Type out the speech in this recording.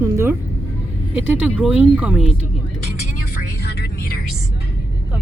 সুন্দর। এটা একটা গ্রোয়িং কমিউনিটি কিন্তু। Continue for 800 meters.